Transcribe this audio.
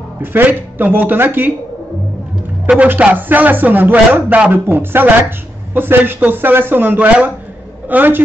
Perfeito? Então, voltando aqui, eu vou estar selecionando ela, w.select, ou seja, estou selecionando ela antes.